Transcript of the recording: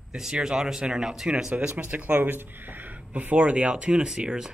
The Sears Auto Center in Altoona, so this must have closed before the Altoona Sears.